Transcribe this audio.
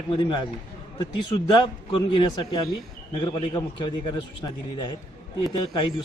मध्ये मिळावी, तर ती सुद्धा करून घेण्यासाठी आम्ही नगरपालिका मुख्याधिकाऱ्यांना सूचना दिलेल्या आहेत. ती येत्या काही दिवस.